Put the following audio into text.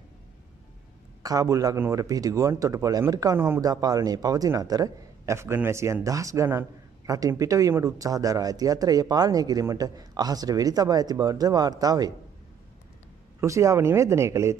කාබුල් අගනුවර පිහිටි ගුවන් තොටුපොළ ඇමරිකානු හමුදා පාලනයේ පවතින අතර ඇෆ්ගන් වැසියන් දහස් ගණන් රටින් පිටවීමට උත්සාහ දරා ඇති අතර එය පාලනය කිරීමට අහසට වෙඩි තබා ඇති බවද වාර්තා වේ. රුසියාව නිවේදනය කළේ.